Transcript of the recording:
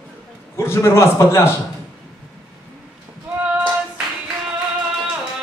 Гурт Жымерва з Падляшша.